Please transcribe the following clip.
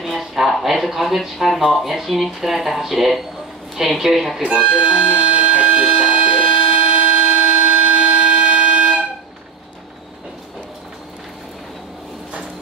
宮下会津川口間の延伸に作られた橋で、1953年に開通した橋です。